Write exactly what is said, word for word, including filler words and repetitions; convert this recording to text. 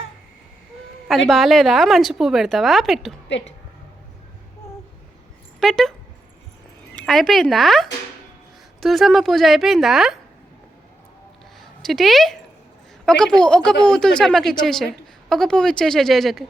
అది బాగాలేదా? మంచి పువ్వు పెడతావా? పెట్టు. పెట్టు. పెట్టు. అయిపోయిందా? తులసమ్మ పూజ అయిపోయిందా చిటి? ఒక పువ్వు, ఒక పువ్వు తులసమ్మకి ఇచ్చేసే. ఒక పువ్వు ఇచ్చేసే జేజకి.